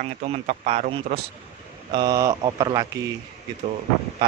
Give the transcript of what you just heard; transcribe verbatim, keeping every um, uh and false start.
Itu mentok parung terus eh, oper lagi gitu.